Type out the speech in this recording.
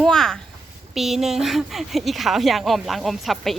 งัวปีหนึ่ง อีขาวย่างอ้อมหลังอ้อมซับไป